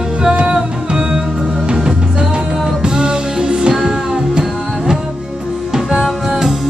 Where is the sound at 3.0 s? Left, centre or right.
Centre.